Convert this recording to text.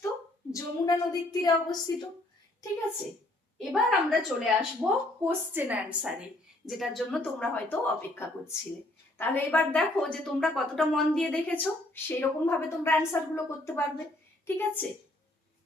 তো যমুনা নদীর তীরে অবস্থিত। ঠিক আছে, এবার আমরা চলে আসব কোশ্চেন অ্যান্সারে, যেটার জন্য তোমরা হয়তো অপেক্ষা করছিলে। তাহলে এবার দেখো যে তোমরা কতটা মন দিয়ে দেখেছো, সেই রকম ভাবে তোমরা অ্যান্সার গুলো করতে পারবে। ঠিক আছে।